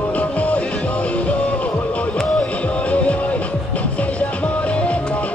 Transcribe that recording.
Oi, oi, oi, oi, oi, oi, oi. Seja morena.